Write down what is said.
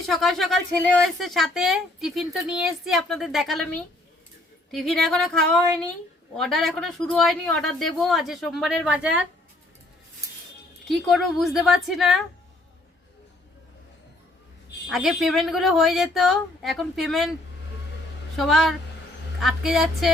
সকাল সকাল ছেলে হয়েছে সাথে, টিফিন তো নিয়ে এসেছি, আপনাদের দেখালামই। টিফিন এখনো খাওয়া হয়নি, অর্ডার এখনো শুরু হয়নি, অর্ডার দেবো। আজ সোমবারের বাজার, কি করবো বুঝতে পারছি না। আগে পেমেন্টগুলো হয়ে যেত, এখন পেমেন্ট সবার আটকে যাচ্ছে।